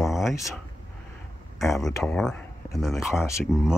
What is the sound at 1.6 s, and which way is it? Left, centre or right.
Speech, centre.